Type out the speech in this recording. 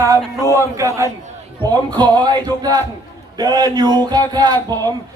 ำร่วมกัน ผมขอให้ทุกท่านเดินอยู่ข้างๆผม